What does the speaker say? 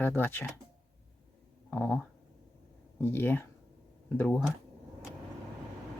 Передача. О, є. Друга.